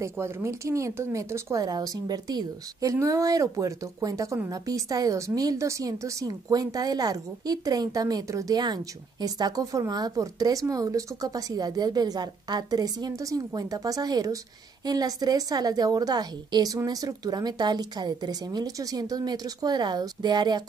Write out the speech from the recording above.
4.500 metros cuadrados invertidos. El nuevo aeropuerto cuenta con una pista de 2.250 de largo y 30 metros de ancho. Está conformada por tres módulos con capacidad de albergar a 350 pasajeros en las tres salas de abordaje. Es una estructura metálica de 13.800 metros cuadrados de área.